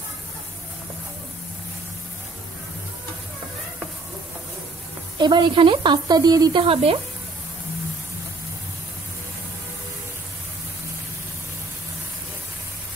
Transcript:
এবার এখানে পাস্তা দিয়ে দিতে হবে।